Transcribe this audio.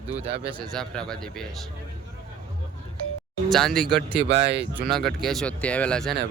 દૂધ આપે છે જાફરાબાદી ભેંસ. ચાંદીગઢથી ભાઈ જુનાગઢ કેશોદથી આવેલા છે ને.